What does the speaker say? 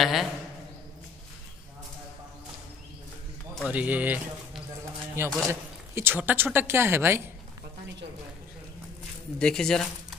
है। और ये यहाँ पर से ये छोटा छोटा क्या है भाई, पता नहीं चल रहा है, देखे जरा।